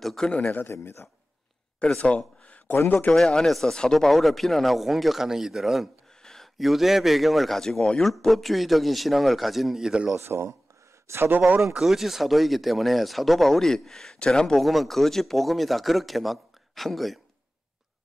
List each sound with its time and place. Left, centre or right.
0.0 s speech: centre
0.5 s speech: left
1.8 s a sound: centre
3.2 s speech: centre
6.2 s speech: centre
10.1 s speech: right
11.7 s speech: centre
14.6 s speech: centre